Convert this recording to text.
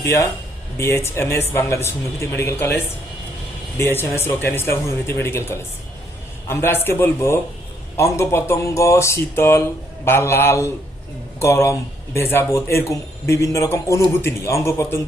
BHMS Bangladesh homeopathy medical college, BHMS Rokeyan Islam homeopathy medical college. আমরা আজকে বলবো অঙ্গ প্রত্যঙ্গ শীতল বা লাল, গরম, ভেজা বোধ, এরকম বিভিন্ন রকম অনুভূতি নিয়ে, অঙ্গ প্রত্যঙ্গ।